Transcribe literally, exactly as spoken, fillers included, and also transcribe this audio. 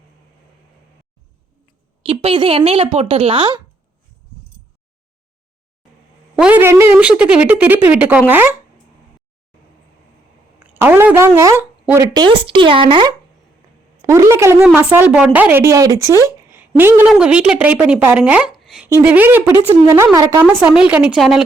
இப்போ இது எண்ணெயில் போட்டுடலாம். ஒரு ரெண்டு நிமிஷத்துக்கு விட்டு திருப்பி விட்டுக்கோங்க. அவ்வளோதாங்க, ஒரு டேஸ்டியான உருளைக்கிழங்கு மசால் போண்டா ரெடி ஆயிடுச்சு. நீங்களும் உங்கள் வீட்டில் ட்ரை பண்ணி பாருங்கள். இந்த வீடியோ பிடிச்சிருந்ததுன்னா மறக்காமல் சமையல் கனி சேனல்.